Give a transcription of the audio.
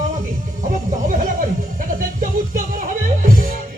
আমাকে অবজ্ঞা অবহেলা করে তাকে তেজ্য পুত্র করা হবে।